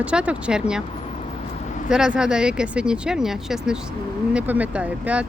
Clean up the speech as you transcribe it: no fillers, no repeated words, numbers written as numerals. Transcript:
Початок червня. Зараз згадаю, яке сьогодні червня, чесно, не пам'ятаю. 5.